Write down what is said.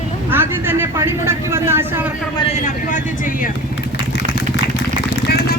ആദ്യം തന്നെ പണിമുടക്കി വന്ന ആശാവർക്കർമാരെ ഞാൻ അഭിവാദ്യം ചെയ്യുകയാണ്. കാരണം